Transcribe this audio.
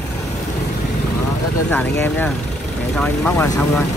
Đó, rất đơn giản anh em nhá. Để cho anh móc vào xong rồi.